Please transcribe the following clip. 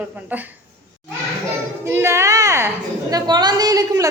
பண்ணுறேன். இந்த குழந்தைகளுக்கும்.